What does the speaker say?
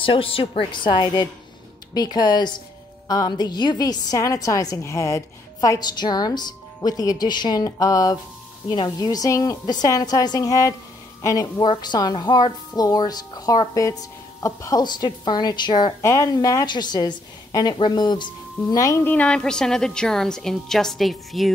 So super excited because the UV sanitizing head fights germs with the addition of, you know, using the sanitizing head, and it works on hard floors, carpets, upholstered furniture, and mattresses, and it removes 99% of the germs in just a few